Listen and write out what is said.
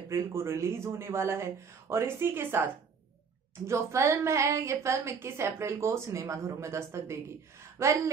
अप्रैल को रिलीज होने वाला है और इसी के साथ जो फिल्म है ये फिल्म 21 अप्रैल को सिनेमाघरों में दस्तक देगी। वेल,